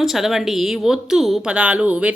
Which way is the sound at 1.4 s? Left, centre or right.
Right.